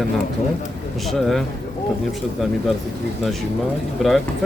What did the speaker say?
Na to, że pewnie przed nami bardzo trudna zima i brak.